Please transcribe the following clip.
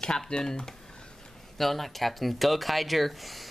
Captain, no, not Captain, Gokaiger.